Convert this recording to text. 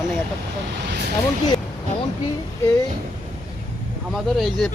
একটা এমনকি এই আমাদের এই যে।